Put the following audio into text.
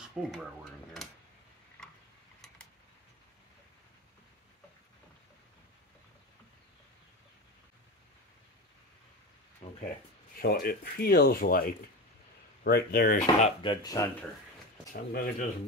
Screwdriver in here. Okay, so it feels like right there is top dead center. So I'm going to just